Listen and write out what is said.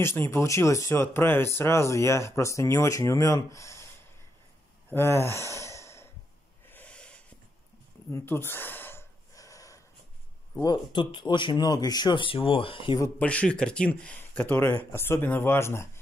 Что не получилось все отправить сразу, я просто не очень умен. Тут очень много еще всего. И вот больших картин, которые особенно важно.